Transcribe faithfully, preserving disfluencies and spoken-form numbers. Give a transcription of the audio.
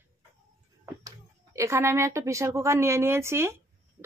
এখানে আমি একটা প্রেসার কুকার নিয়ে নিয়েছি।